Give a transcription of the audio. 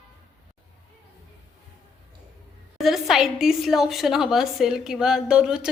जर side डिशला option हवा असेल किंवा दररोजच्या.